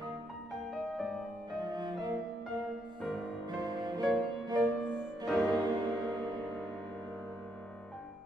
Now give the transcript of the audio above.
(no speech)